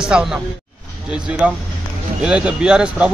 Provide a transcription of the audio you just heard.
ఉన్నాం. జై శ్రీరామ్. ఏదైతే బీఆర్ఎస్ ప్రభుత్వం.